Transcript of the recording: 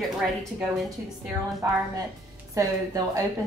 Get ready to go into the sterile environment. So they'll open